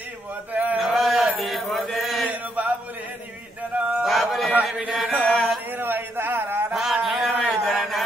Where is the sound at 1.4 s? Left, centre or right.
Centre.